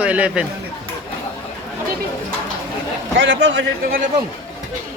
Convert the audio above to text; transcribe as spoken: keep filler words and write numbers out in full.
Eleven. Kaya pong, kasi ito kaya pong.